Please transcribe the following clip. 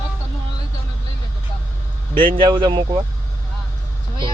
બેન જાવું તો મૂકવા.